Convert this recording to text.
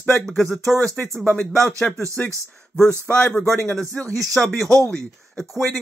Because the Torah states in Bamidbar chapter 6, verse 5, regarding a Nazir, he shall be holy, equating